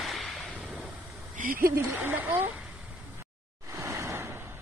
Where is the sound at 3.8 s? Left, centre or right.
Right.